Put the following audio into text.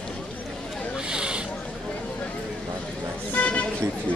God bless. Keep you.